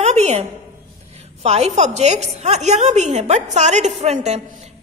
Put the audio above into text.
भी हैं, 5 ऑब्जेक्ट्स, हाँ यहाँ भी हैं, बट सारे डिफरेंट हैं।